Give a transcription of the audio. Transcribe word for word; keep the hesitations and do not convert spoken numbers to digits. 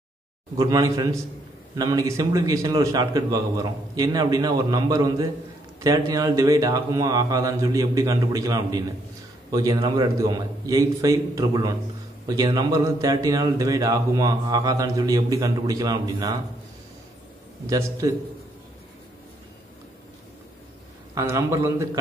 Good morning friends. நம்ம இன்றைக்கி சிம்பிளிஃபிகேஷனில் ஒரு ஷார்ட்கட் பார்க்க போகிறோம். என்ன அப்படின்னா, ஒரு நம்பர் வந்து தேர்ட்டினால் டிவைட் ஆகுமா ஆகாதான்னு சொல்லி எப்படி கண்டுபிடிக்கலாம் அப்படின்னு. ஓகே, இந்த நம்பர் எடுத்துக்கோங்க, eight five triple one. Okay, இந்த நம்பர் வந்து தேர்ட்டினால் டிவைட் ஆகுமா ஆகாதான்னு சொல்லி எப்படி கண்டுபிடிக்கலாம் அப்படின்னா, ஜஸ்ட்டு அந்த நம்பரில் வந்து.